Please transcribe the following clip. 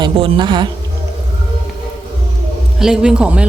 บนนะคะ เลขวิ่งของแม่